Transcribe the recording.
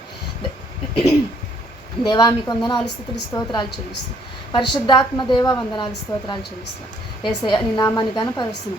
దేవా, మీకు వందనాలు, స్తుతులు, స్తోత్రాలు చెల్లిస్తున్నాం. పరిశుద్ధాత్మ దేవా, వందనాలు, స్తోత్రాలు చెల్లిస్తున్నాం. యేసయ్య, నీ నామాన్ని ఘనపరుస్తున్నాం.